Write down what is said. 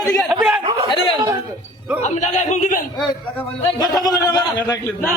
এদিকে আপনি টাকা এখন দিবেন। কথা বলেন। না।